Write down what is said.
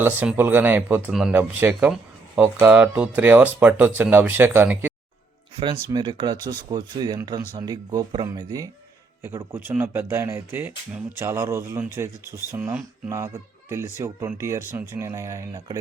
చాలా సింపుల్గానే అయిపోతుందండి అభిషేకం. ఒక 2-3 అవర్స్ పట్టొచ్చండి అభిషేకానికి. ఫ్రెండ్స్, మీరు ఇక్కడ చూసుకోవచ్చు, ఇది ఎంట్రన్స్ అండి, గోపురం ఇది. ఇక్కడ కూర్చున్న పెద్ద ఆయన అయితే మేము చాలా రోజుల నుంచి అయితే చూస్తున్నాం. నాకు తెలిసి ఒక 20 ఇయర్స్ నుంచి నేను ఆయన అక్కడే.